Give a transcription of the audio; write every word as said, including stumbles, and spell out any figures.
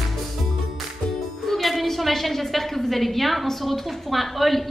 Bienvenue sur ma chaîne, j'espère que vous allez bien. On se retrouve pour un haul.